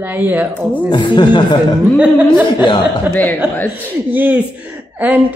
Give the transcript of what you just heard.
Player of the season. Yeah. Very much. Yes. And